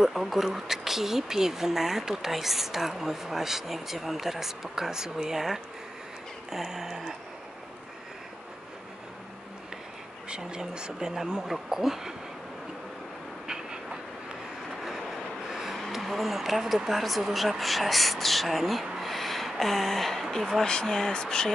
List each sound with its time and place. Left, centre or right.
0.0 s speech: centre
10.3 s speech: centre
13.5 s train: centre
14.8 s vehicle: centre
15.8 s speech: centre
20.6 s speech: centre